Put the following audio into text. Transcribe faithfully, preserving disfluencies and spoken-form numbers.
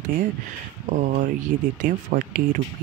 हैं और ये देते हैं फोर्टी रुपीज़।